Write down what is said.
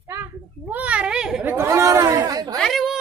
वो आ रहे हैं। अरे कौन आ रहा है? अरे वो।